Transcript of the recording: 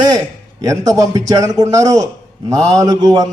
ఎంత పంపించాడు అనుకున్నారు? 400.